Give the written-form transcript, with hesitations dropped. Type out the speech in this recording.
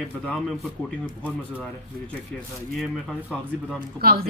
बादाम में ऊपर कोटिंग में बहुत मज़ेदार है, मुझे चेक किया था। ये मेरे ख्याल से कागजी बादाम इनको।